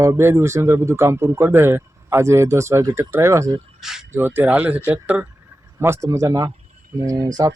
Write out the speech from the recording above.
2 દિવસની અંદર બધું કામ પૂરું કરી દે. આજે 10 વાગે ટ્રેક્ટર આવ્યા છે. જો અત્યારે હાલે છે ટ્રેક્ટર મસ્ત મજાના અને સાફ.